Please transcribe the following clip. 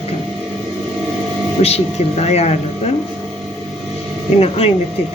Bu şekilde ayarladım. Yine aynı.